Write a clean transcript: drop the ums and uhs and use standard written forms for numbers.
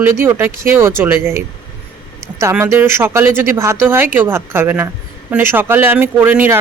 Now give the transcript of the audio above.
দিই, ওটা খেয়ে ও চলে যায়। তা আমাদের সকালে যদি ভাতও হয় কেউ ভাত খাবে না, মানে সকালে আমি করে নিই।